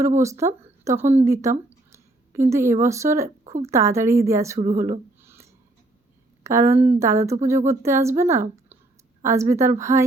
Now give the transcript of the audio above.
করে বসতাম তখন দিতাম, কিন্তু এবছর খুব তাড়াতাড়ি দেওয়া শুরু হলো, কারণ দাদা তো পুজো করতে আসবে না, আসবে তার ভাই।